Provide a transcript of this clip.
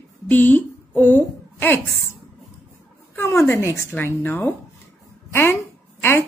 D, O, X. Come on the next line now. N, H.